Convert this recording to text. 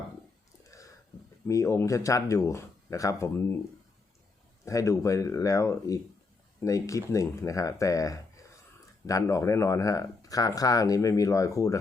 มีองค์ชัดๆอยู่นะครับ ผม ให้ดูไปแล้วอีกในคลิปหนึ่งนะฮะแต่ ดันออกแน่นอนฮะข้างๆนี้ไม่มีรอยครูด